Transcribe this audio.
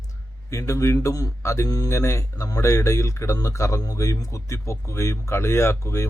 വീണ്ടും വീണ്ടും അതിങ്ങനെ നമ്മുടെ ഇടയിൽ കിടന്ന് കറങ്ങുകയും കുത്തിപ്പൊക്കുകയും കളിയാക്കുകയും.